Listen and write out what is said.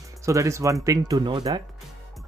So that is one thing to know that.